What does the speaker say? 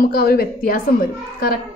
നമുക്ക് ആ ഒരു വ്യത്യാസം വരും. കറക്റ്റ്.